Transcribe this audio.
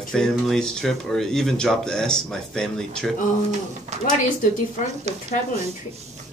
Family's trip, or even drop the S, my family trip. What is the difference, the travel and trip?